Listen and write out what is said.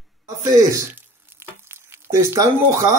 ¿Qué haces? Te estás mojando.